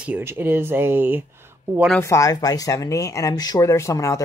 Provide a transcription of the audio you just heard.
Huge. It is a 105 by 70, and I'm sure there's someone out there.